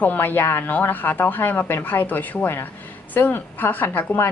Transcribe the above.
พรหมยานเนาะนะคะเต้าให้มาเป็นไพ่ตัวช่วยนะ ซึ่งพระขันธกุมาร